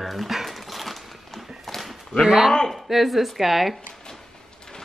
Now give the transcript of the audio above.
Lemon! There's this guy.